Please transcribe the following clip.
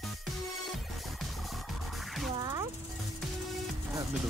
What? That little